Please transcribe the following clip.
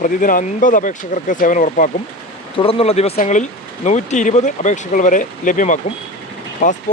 പ്രതിദിനം 50 അപേക്ഷകർക്ക് സേവനം ഉറപ്പാക്കും. തുടർന്നുള്ള ദിവസങ്ങളിൽ 120 അപേക്ഷകൾ വരെ ലഭ്യമാക്കും. പാസ്പോർട്ട്.